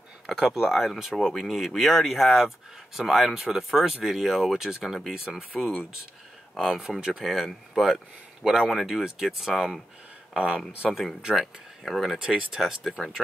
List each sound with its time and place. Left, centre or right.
0.5 s speech: centre
4.8 s speech: centre
5.1 s speech: centre
10.9 s speech: centre